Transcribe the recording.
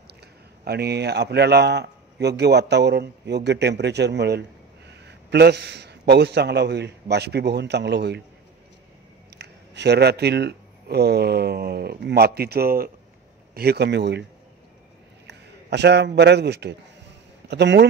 आणि आपल्याला योग्य वातावरण, योग्य टेम्परेचर मिळेल, प्लस पाऊस चांगला होईल, बाष्पीभवन चांगलं होईल, शरीरातील मातीचं हे कमी होईल, अशा बऱ्याच गोष्टी आहेत. आता मूळ.